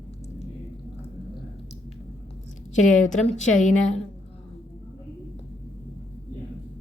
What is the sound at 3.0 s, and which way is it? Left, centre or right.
Speech, left.